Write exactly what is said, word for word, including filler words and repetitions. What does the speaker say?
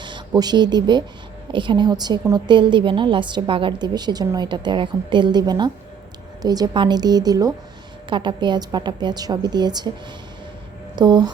বসিয়ে দিবে। এখানে হচ্ছে কোনো তেল দিবে না, লাস্টে বাগার দিবে, সেজন্য এটাতে আর এখন তেল দিবে না। তো এই যে পানি দিয়ে দিল, কাটা পেঁয়াজ বাটা পেঁয়াজ সবই দিয়েছে। তো।